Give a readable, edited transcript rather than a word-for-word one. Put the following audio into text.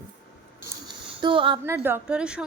তো আপনার ডক্টরের সঙ্গে।